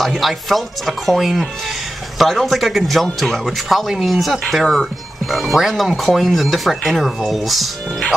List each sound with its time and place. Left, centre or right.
0.0 s speech: centre